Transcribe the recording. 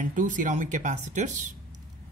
And two ceramic capacitors.